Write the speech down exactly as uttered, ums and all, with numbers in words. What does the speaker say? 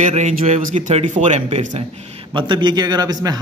Range जो है उसकी thirty four amperes हैं। मतलब ये कि अगर आप इसमें।